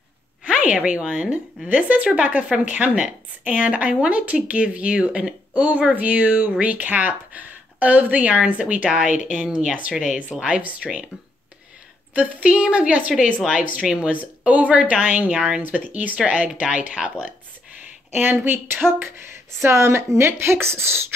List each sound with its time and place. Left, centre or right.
0.4 s a woman's voice: right
12.1 s a woman's voice: right
13.8 s speech: centre
14.1 s a woman's voice: right
15.6 s a woman's voice: right
18.1 s a woman's voice: right
19.6 s speech: right